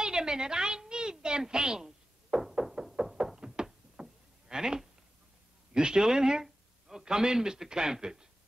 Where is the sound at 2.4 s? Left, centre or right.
Centre.